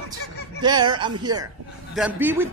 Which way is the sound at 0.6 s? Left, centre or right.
Centre.